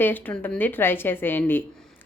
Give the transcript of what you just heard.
Taste ఉంటుంది, try చేసేయండి.